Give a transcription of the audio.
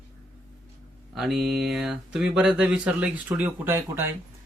आणि तुम्ही बऱ्याचदा विचारलं की स्टुडिओ कुठं आहे, कुठं आहे.